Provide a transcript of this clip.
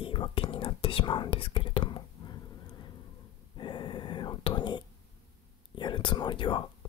言い訳になってしまうんですけれども、本当にやるつもりでは。